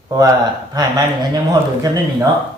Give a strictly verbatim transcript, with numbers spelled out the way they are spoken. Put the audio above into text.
เพราะว่าผ่านมานี่ยังบ่ฮอดเดือนจำได้นี่เนาะ.